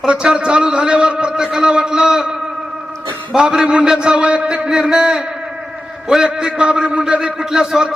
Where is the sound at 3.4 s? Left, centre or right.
Centre.